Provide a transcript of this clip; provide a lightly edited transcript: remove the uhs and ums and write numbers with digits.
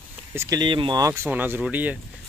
इसके लिए मास्क होना ज़रूरी है।